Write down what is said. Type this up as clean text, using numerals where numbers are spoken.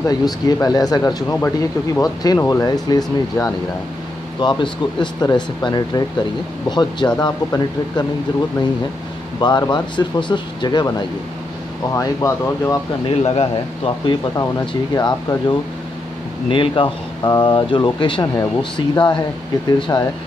का यूज़ किए पहले ऐसा कर चुका हूँ, बट ये क्योंकि बहुत थिन होल है इसलिए इसमें जा नहीं रहा है। तो आप इसको इस तरह से पेनिट्रेट करिए, बहुत ज़्यादा आपको पेनिट्रेट करने की ज़रूरत नहीं है, बार बार सिर्फ और सिर्फ जगह बनाइए। और हाँ, एक बात और, जब आपका नेल लगा है तो आपको ये पता होना चाहिए कि आपका जो नेल का जो लोकेशन है वो सीधा है कि तिरछा है।